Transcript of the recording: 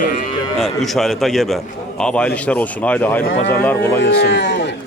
He, 3 aylık da gebe. Abi hayırlı işler olsun. Haydi hayırlı pazarlar, kolay gelsin.